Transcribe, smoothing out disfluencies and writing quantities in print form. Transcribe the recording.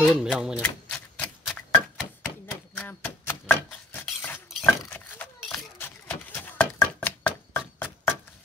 คืนพี่น้องมื้อนี้ กินได้ทุกยาม